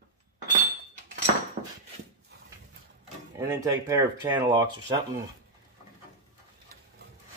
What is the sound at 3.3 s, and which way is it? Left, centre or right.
Speech, centre.